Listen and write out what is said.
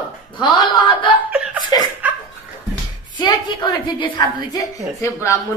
ভালো হাত। সে কি করেছে, যে শ্রাদ্ধ দিচ্ছে সে ব্রাহ্মণ।